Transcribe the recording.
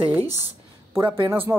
6 por apenas R$